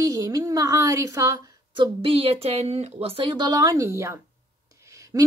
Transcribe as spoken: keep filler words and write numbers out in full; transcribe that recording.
من معارف طبية وصيدلانية. من.